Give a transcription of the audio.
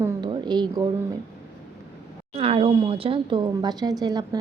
সুন্দর এই গরমে আরও মজা। তো বাসায় চাইলে আপনারা।